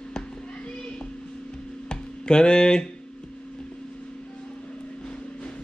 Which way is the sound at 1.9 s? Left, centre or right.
Left.